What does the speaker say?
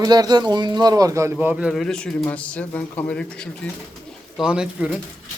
Abilerden oyunlar var galiba abiler, öyle söyleyeyim ben size. Ben kamerayı küçülteyim. Daha net görün.